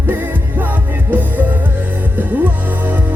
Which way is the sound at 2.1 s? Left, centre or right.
Right.